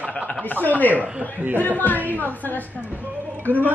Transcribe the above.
一生ねえわ。車今探したの。車。